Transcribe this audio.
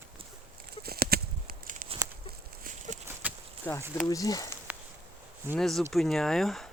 Так, друзі, не зупиняю.